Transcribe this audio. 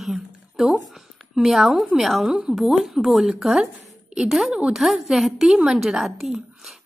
तो म्याऊं म्याऊं बोल बोल कर इधर उधर रहती मंडराती।